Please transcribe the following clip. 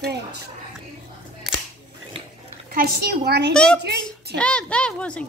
Fridge. Cause she wanted a drink too. That wasn't.